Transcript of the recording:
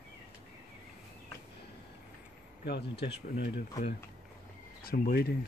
Garden in desperate need of some weeding.